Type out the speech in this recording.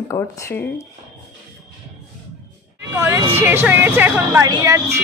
করছি। কলেজ শেষ হয়ে গেছে, এখন বাড়ি যাচ্ছি।